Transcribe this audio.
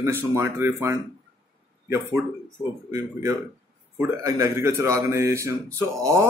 International Monetary Fund, Food and Agriculture Organization. So all.